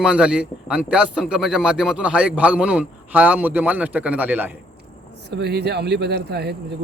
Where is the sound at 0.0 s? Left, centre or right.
Centre.